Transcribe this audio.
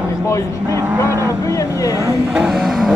Poi Schmidt, Vuilleumier.